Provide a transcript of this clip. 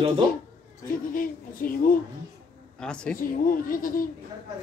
¿Los dos? Siéntate, al señor. Ah, sí. Siéntate.